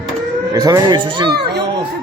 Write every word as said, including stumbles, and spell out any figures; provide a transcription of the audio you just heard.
예, 사장님이 주신.